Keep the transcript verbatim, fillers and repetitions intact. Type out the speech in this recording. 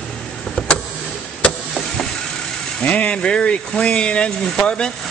And very clean engine compartment.